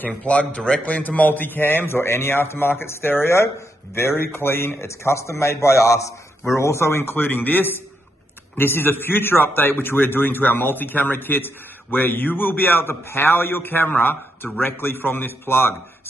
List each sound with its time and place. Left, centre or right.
0.0 s a man's voice: centre